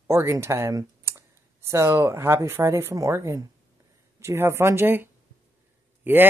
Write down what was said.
Oregon time. So, happy Friday from Oregon. Did you have fun, Jay? Yeah.